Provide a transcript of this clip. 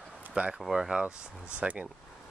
Back of our house, the second.